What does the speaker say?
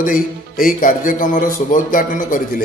ଦେଇ ଏହି କାର୍ଯ୍ୟକ୍ରମର ଶୁଭ ଉଦ୍ଘାଟନ କରିଥିଲେ।